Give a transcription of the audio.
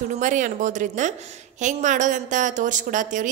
ಚುಣುಮರಿ ಅನ್ಬೋದ್ರಿ ಇದನ್ನ. ಹೆಂಗೆ ಮಾಡೋದಂತ ತೋರಿಸ್ಕೊಡತ್ತೀವ್ರಿ.